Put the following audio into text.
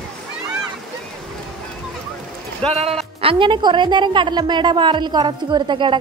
അങ്ങനെ കുറേ നേരം കടലമ്മയുടെ മാറിൽ കുറച്ച് കുരുത്തക്കേടൊക്കെ.